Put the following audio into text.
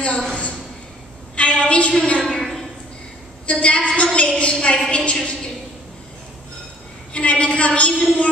Results, I always remember that that's what makes life interesting. And I become even more